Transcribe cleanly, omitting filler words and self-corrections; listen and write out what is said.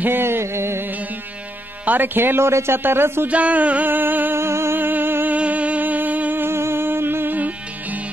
हे। अरे खेलो रे चतर सुजान।